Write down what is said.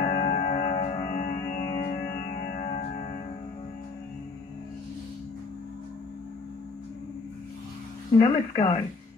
नमस्कार।